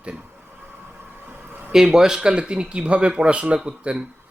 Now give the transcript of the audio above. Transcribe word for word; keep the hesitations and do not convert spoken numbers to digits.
এই বয়সকালে তিনি কিভাবে পড়াশোনা করতেন?